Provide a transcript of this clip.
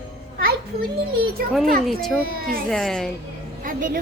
Ay, Ponili çok tatlı. Ponili çok güzel. Ay, benim.